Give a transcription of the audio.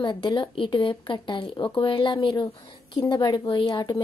మధ్యలో ఇటువైపు కట్టాలి. ఒకవేళ మీరు కింద పడిపోయి అటు.